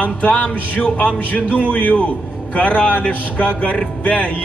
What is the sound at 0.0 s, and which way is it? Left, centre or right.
Speech, left.